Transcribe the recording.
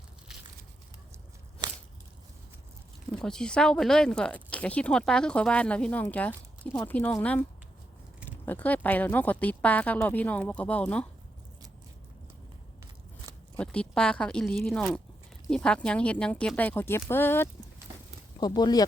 มันก็สิเศร้าไปเลยมันก็คิดฮอดป่าคือข่อยบ้านล่ะพี่น้องจ้ะคิดฮอดพี่น้องนำ ข่อยเคยไปแล้วเนาะข่อยติดป่าคักรอพี่น้องบอกก็เบ้าเนาะ ข่อยติดป่าคักอีหลีพี่น้อง มีผักหยังเห็ดหยังเก็บได้ข่อยเก็บเบิด ข่อยบ่เรียก